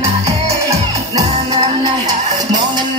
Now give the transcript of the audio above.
Na na na.